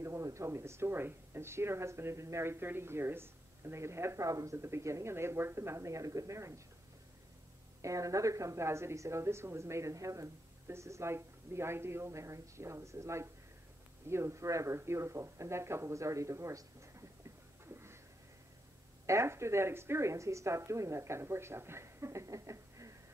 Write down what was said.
The woman who told me the story, and she and her husband had been married 30 years, and they had had problems at the beginning, and they had worked them out, and they had a good marriage. And another composite, he said, oh, this one was made in heaven. This is like the ideal marriage, you know, this is like you forever, beautiful. And that couple was already divorced. After that experience, he stopped doing that kind of workshop.